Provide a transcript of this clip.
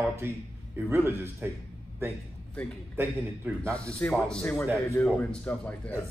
It really just takes thinking. Thinking it through, not just following the Seeing what they do status quo. And stuff like that.